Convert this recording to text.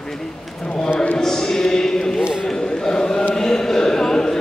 Passering 800 meter.